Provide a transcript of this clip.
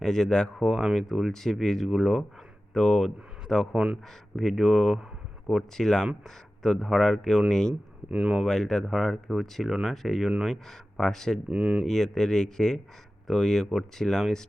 এই যে দেখো আমি তুলছি পিসগুলো। তো তখন ভিডিও করছিলাম, তো ধরার কেউ নেই, মোবাইলটা ধরার কেউ ছিল না, সেই জন্যই পাশে ইয়েতে রেখে তো ইয়ে করছিলাম।